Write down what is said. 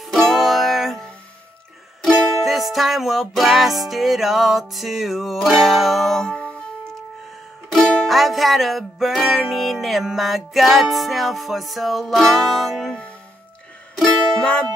Before. This time we'll blast it all too well. I've had a burning in my guts now for so long. My